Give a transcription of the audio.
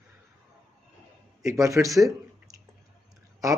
एक बार फिर से। आप।